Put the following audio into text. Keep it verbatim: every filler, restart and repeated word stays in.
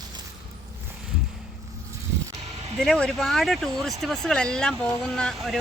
ഇതിലെ ഒരുപാട് ടൂറിസ്റ്റ് ബസ്സുകളെല്ലാം പോകുന്ന ഒരു.